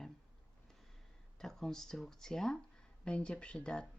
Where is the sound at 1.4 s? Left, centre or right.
Centre.